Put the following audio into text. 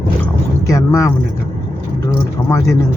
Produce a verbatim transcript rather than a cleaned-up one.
เข้าขอนแก่นมามันนี่ก็เดินเข้ามาที่หนึ่ง